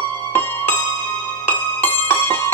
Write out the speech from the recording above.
(no speech)